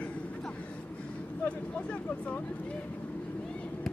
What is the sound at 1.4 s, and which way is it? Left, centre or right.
Vehicle, centre.